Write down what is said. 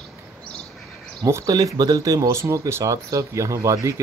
मुख्तलिफ़ बदलते मौसमों के साथ साथ यहाँ वादी के।